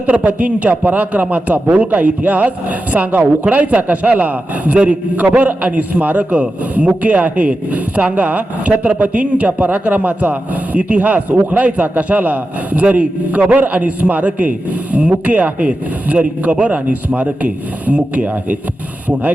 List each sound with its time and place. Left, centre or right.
0.0 s a man's voice: right